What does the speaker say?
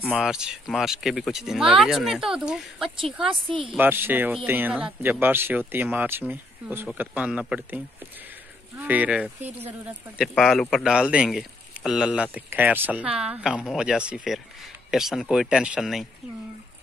मार्च के भी कुछ दिन लग जाने। मार्च में तो धूप अच्छी खासी बारिशें होती हैं ना, जब बारिशें होती है मार्च में उस वक्त बांधना पड़ती हैं। फिर जरूरत पड़ती तिरपाल ऊपर डाल देंगे, अल्लाह अल्लाह ते खैर सल काम हो जासी, फिर सन कोई टेंशन नहीं।